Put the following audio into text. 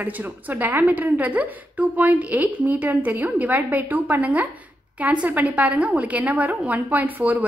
கிடைச்சிரும். ஸோ டயாமீட்டர்ன்றது 2.8 மீட்டர்னு தெரியும். Divide by 2 பண்ணுங்க, கேன்சல் பண்ணி பாருங்க, உங்களுக்கு என்ன வரும்? 1.4.